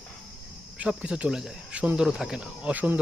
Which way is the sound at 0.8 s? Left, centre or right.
Centre.